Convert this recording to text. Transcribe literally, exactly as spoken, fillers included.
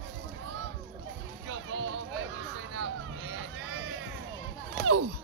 Go ball, baby, say now.